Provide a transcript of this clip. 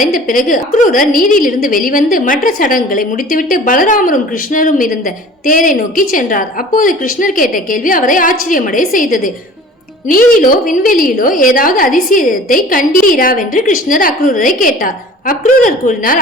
மறைந்த பிறகு அக்ரூரர் நீரிலிருந்து வெளிவந்து மற்ற சடங்குகளை முடித்துவிட்டு பலராமரும் கிருஷ்ணரும் இருந்த தேரை நோக்கி சென்றார். அப்போது கிருஷ்ணர் கேட்ட கேள்வி அவரை ஆச்சரியமடைய செய்தது. நீரிலோ விண்வெளியிலோ ஏதாவது அதிசயத்தை கண்டீராவென்று கிருஷ்ணர் அக்ரூரரை கேட்டார். அக்ரூரர் கூறினார்,